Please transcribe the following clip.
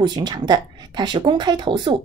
不寻常的，他是公开投诉。